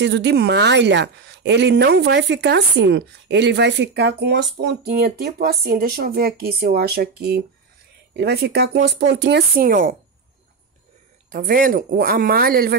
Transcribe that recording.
De malha, ele não vai ficar assim. Ele vai ficar com umas pontinhas, tipo assim. Deixa eu ver aqui se eu acho aqui. Ele vai ficar com umas pontinhas assim, ó. Tá vendo? A malha, ele vai